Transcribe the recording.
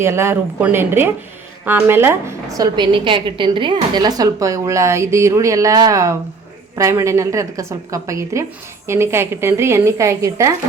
ಎಲ್ಲ ರುಬ್ಕೊಂಡೇನಿ ರೀ. ಆಮೇಲೆ ಸ್ವಲ್ಪ ಎಣ್ಣೆ ಕಾಯ್ಕಿಟ್ಟೇನಿ ರೀ. ಅದೆಲ್ಲ ಸ್ವಲ್ಪ ಇದು ಈರುಳ್ಳಿ ಎಲ್ಲ ಫ್ರೈ ಮಾಡೇನಲ್ರಿ, ಅದಕ್ಕೆ ಸ್ವಲ್ಪ ಕಪ್ಪಾಗೈತ್ರಿ. ಎಣ್ಣೆ ಕಾಯ್ಕಿಟ್ಟೇನಿ ರೀ. ಎಣ್ಣೆ ಕಾಯ್ಕಿಟ್ಟ.